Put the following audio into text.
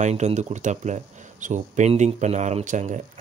வாங்கிட்டு வந்து கொடுத்தாப்புல. So painting பண்ண ஆரம்பித்தாங்க.